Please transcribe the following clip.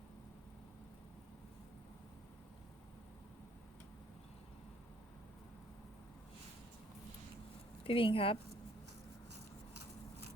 พี่บิงครับ